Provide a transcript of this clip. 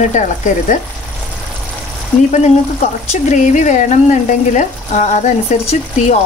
ഇട്ട് ഇളക്കരുത്. ഇനിയിപ്പം നിങ്ങൾക്ക് കുറച്ച് ഗ്രേവി വേണം എന്നുണ്ടെങ്കിൽ അതനുസരിച്ച് തീ